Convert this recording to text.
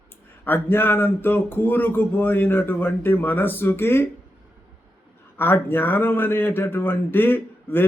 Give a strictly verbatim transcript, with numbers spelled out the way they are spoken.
అజ్ఞానంతో కూరుకుపోయినటువంటి మనస్సుకి ఆ జ్ఞానం అనేటటువంటి.